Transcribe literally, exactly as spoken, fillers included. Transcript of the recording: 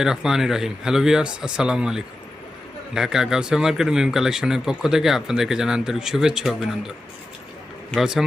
রহমান রহিম। Hello viewers, আসসালামু আলাইকুম। Dhaka Gausia market মিম কালেকশনের পক্ষ থেকে আপনাদেরকে জানাই আন্তরিক শুভেচ্ছা ও অভিনন্দন। গাউসিয়া।